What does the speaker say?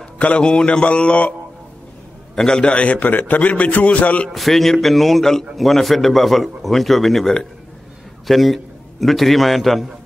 Kala huunde mballo, ɓe ngalda e heppere. Tabitɓe cuusal, feeñirɓe nuunɗal, ngona fedde baafal, huncooɓe niɓɓere. Sen duttitiima heen tan.